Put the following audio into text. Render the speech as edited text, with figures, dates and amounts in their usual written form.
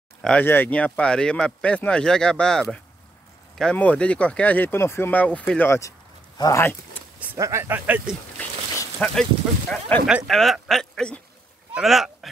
A jeguinha parei, mas pensa na jega baba. Quer morder de qualquer jeito pra não filmar o filhote. Ai. Ai, ai, ai, ai, ai, ai, ai, ai, ai.